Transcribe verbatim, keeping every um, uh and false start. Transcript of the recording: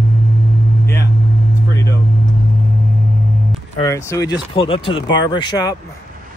Yeah, it's pretty dope. All right, so we just pulled up to the barber shop.